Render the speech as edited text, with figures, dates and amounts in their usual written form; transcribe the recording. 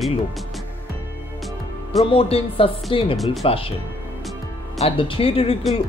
Look. Promoting sustainable fashion. At the theatrical